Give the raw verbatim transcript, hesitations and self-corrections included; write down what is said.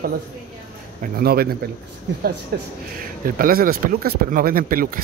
Palacio. Bueno, no venden pelucas. Gracias. El Palacio de las Pelucas, pero no venden pelucas.